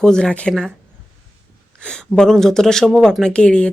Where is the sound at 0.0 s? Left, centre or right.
Centre.